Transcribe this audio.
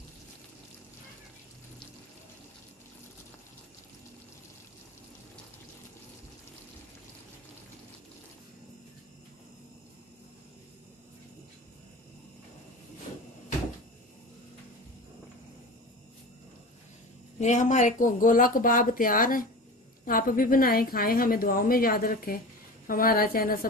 ये हमारे गोला कबाब तैयार है। आप भी बनाएं, खाएं, हमें दुआओं में याद रखें। हमारा चैनल।